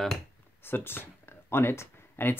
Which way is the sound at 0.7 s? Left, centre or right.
Left.